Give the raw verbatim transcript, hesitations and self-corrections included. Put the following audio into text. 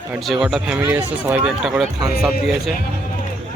আর যে কটা ফ্যামিলি এসেছে সবাইকে একটা করে থামস আপ দিয়েছে।